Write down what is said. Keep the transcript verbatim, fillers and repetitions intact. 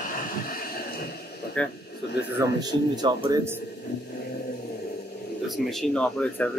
Okay, so this is a machine which operates. This machine operates every